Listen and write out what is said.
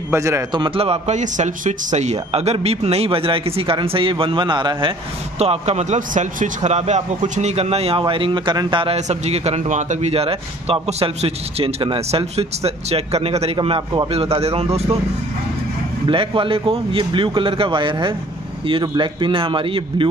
बज रहा है तो मतलब आपका ये सेल्फ स्विच सही है। अगर बीप नहीं बज रहा है, किसी कारण से ये 1 1 आ रहा है, तो आपका मतलब सेल्फ स्विच ख़राब है। आपको कुछ नहीं करना है। यहाँ वायरिंग में करंट आ रहा है, सब जगह करंट वहाँ तक भी जा रहा है, तो आपको self switch change करना है। Self switch check करने का तरीका मैं आपको वापस बता देता हूँ दोस्तों। ब्लैक वाले को ये ब्लू कलर का वायर है, ये जो ब्लैक पिन है हमारी ये ब्लू।